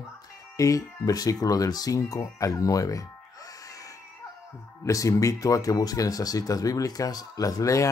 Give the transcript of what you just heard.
y versículo del 5 al 9. Les invito a que busquen esas citas bíblicas, las lean.